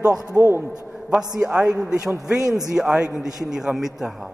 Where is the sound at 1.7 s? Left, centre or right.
Centre.